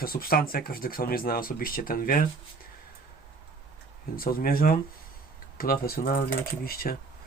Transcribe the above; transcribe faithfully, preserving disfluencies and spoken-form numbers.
Substancja, każdy, kto mnie zna osobiście, ten wie. Więc odmierzam. Profesjonalnie oczywiście.